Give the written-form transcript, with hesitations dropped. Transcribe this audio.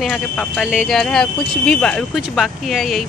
नेहा के पापा ले जा रहा है, कुछ बाकी है यही।